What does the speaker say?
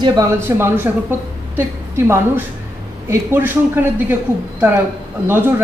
যে বাংলাদেশের মানুষ এখন প্রত্যেকটি মানুষ এই পরিসংখ্যানের দিকে খুব তারা নজর।